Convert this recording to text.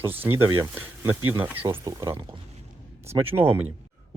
Снідав я на 5:30 ранку. Смачного мені.